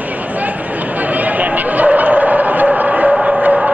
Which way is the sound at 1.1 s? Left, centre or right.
Right.